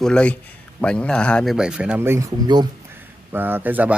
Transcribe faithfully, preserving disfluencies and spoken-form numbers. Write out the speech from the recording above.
Tua lây, bánh là hai mươi bảy phẩy năm inch, khung nhôm. Và cái giá bán.